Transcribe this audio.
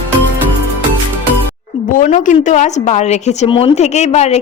বোনও কিন্তু আজ বার রেখেছে, মন থেকেই বার।